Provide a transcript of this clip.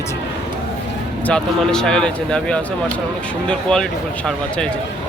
জাত মানে সাইল, এই যে নাভি আছে, মার্শাল অনেক সুন্দর কোয়ালিটি ফুল সার বাচ্চা। এই যে।